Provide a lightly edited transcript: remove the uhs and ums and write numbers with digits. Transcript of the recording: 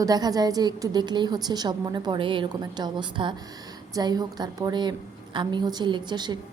তো দেখা যায় যে একটু দেখলেই হচ্ছে সব মনে পড়ে, এরকম একটা অবস্থা। যাই হোক, তারপরে আমি হচ্ছে লেকচার শিট।